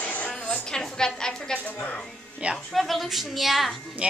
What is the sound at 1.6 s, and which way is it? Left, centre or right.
Speech, left.